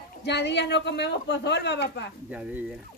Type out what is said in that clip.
Ya días no comemos pozol, ¿va, papá? Ya días.